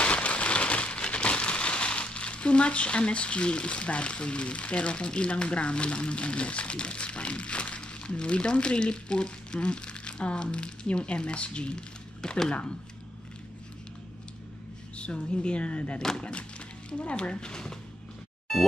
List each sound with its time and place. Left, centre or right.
0.0 s rain on surface: left
15.0 s speech: left